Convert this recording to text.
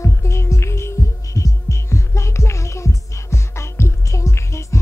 Believe like maggots are eating his.